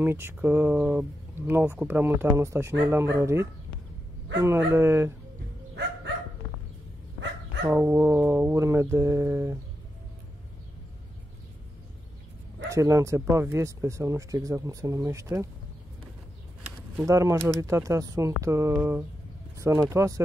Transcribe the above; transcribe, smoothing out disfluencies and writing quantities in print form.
Mici, că nu au făcut prea multe anul ăsta și nu le-am rărit. Unele au urme de ce le-a înțepat, viespe sau nu știu exact cum se numește, dar majoritatea sunt sănătoase.